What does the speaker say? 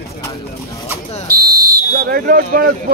Raid out bonus.